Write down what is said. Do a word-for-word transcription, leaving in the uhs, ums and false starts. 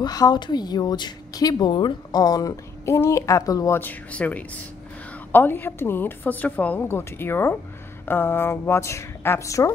How to use keyboard on any Apple Watch series. All you have to need, first of all, go to your uh, watch app store.